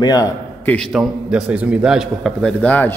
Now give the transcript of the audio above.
A questão dessas umidades por capilaridade.